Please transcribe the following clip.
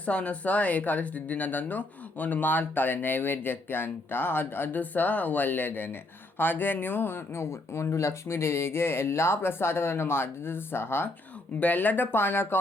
ಸಹ ಏಕಾದಶಿ ದಿನದಂದು ಒಂದು ಮಾಡ್ತಾರೆ ನೈವೇದ್ಯಕ್ಕೆ ಅಂತ. ಅದು ಸಹ ಒಳ್ಳೆಯದೇನೆ. ಹಾಗೆ ನೀವು ಒಂದು ಲಕ್ಷ್ಮೀ ದೇವಿಗೆ ಎಲ್ಲ ಪ್ರಸಾದಗಳನ್ನು ಮಾಡಿದ್ರು ಸಹ ಬೆಲ್ಲದ ಪಾನಕ.